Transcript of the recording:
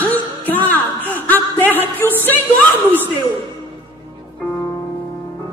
Arrancar a terra que o Senhor nos deu.